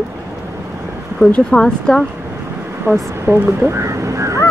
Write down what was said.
கொஞ்சம் ஃபாஸ்ட்டாக பஸ் போகுது.